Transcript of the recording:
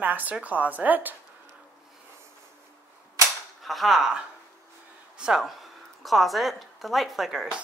Master closet. Haha. So, closet, the light flickers.